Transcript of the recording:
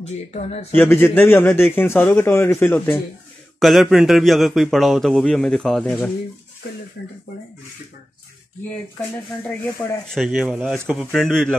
जी, toner. ये अभी जितने भी हमने देखे इन सारों के टोनर रिफिल होते हैं। कलर प्रिंटर भी अगर कोई पड़ा हो तो वो भी हमें दिखा दें। अगर कलर प्रिंटर पड़ा है, ये कलर प्रिंटर ये पड़ा है। अच्छा, ये वाला, इसको प्रिंट भी।